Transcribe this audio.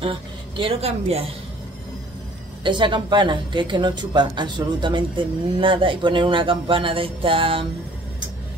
Quiero cambiar esa campana, que es que no chupa absolutamente nada, y poner una campana de esta.